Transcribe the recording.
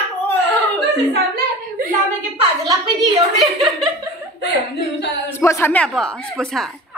Spo sa mi abo, spo sa.